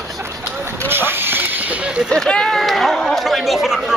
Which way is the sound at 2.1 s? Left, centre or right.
Centre.